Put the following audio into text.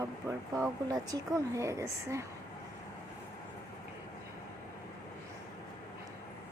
আব্বুর পাগুলা চিকন হয়ে গেছে।